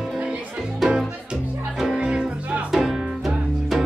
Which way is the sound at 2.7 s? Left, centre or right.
Centre.